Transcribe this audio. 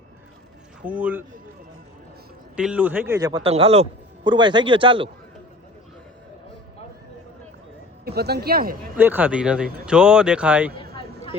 ફૂલ ટીલ્લું થઈ ગઈ છે પતંગ. હાલો પૂરભાઈ, થઈ ગયો ચાલુ. પતંગ ક્યાં છે? દેખાતી નથી, જો દેખાય.